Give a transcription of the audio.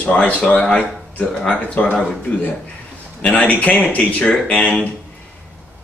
So I thought I would do that. And I became a teacher, and